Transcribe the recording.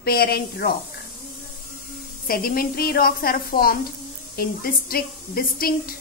Parent rock. Sedimentary rocks are formed in distinct